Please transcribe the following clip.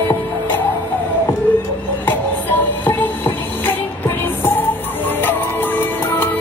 So pretty, pretty, pretty, pretty.